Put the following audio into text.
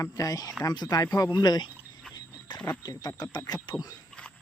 ามใจตามสไตล์พ่อผมเลย ครับอยากตัดก็ตัดครับผม